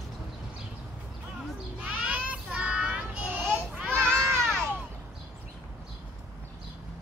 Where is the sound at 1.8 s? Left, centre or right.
Centre.